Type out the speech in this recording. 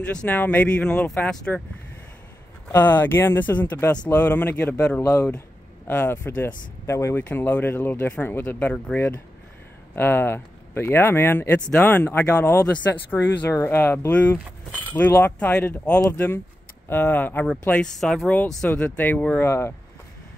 Just now, maybe even a little faster. Again, this isn't the best load. I'm going to get a better load for this. That way we can load it a little different with a better grid. But yeah, man, it's done. I got all the set screws are blue Loctited, all of them. I replaced several so that they were